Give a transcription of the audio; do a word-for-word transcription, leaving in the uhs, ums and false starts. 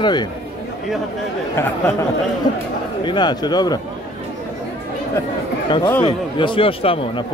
Pozdravim. Inače, dobro. Kako si ti? Jesi još tamo na